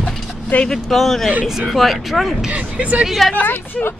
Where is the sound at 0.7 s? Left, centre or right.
Centre.